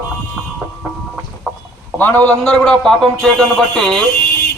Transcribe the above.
మానవులందరూ కూడా పాపం చేయటాన్ని బట్టి.